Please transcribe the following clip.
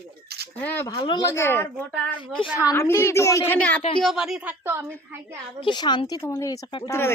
হ্যাঁ, ভালো লাগে। কি শান্তি আমি যদি এইখানে আত্মীয় বাড়ি থাকতো, আমি থাইকে আরো। কি শান্তি তোমাদের এই জায়গাটা।